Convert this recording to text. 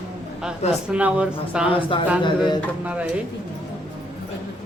आसनावर स्थान ग्रहण करणार आहे.